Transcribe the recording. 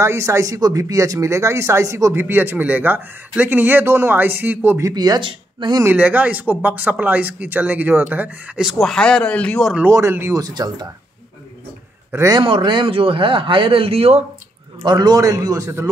इस आईसी को VPH मिलेगा, इस आईसी को VPH मिलेगा, लेकिन ये दोनों आईसी को VPH नहीं मिलेगा। इसको बक सप्लाई इसकी चलने की ज़रूरत है। इसको हायर LDO और लोअर LDO से चलता है। रैम और रैम जो है हायर LDO और लोअर LDO से, तो।